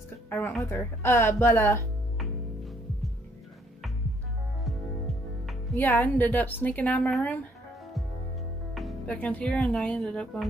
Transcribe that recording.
I went with her. Yeah, I ended up sneaking out of my room back in here, and I ended up going